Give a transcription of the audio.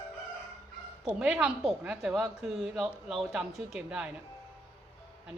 ผมไม่ได้ทำปกนะ แต่ว่าคือเราจำชื่อเกมได้นะ อัน